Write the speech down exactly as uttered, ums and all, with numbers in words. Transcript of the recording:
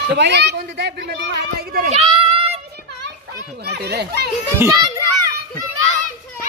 तो भाई ऐसे कौन देता है? फिर मैं दूंगा, हाथ आएगी तेरे। तू हटे रे।